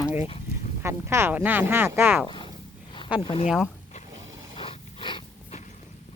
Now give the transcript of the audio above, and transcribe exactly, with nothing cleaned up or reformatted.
เลย พันข้าวน่านห้าเก้า พันข้าวเหนียว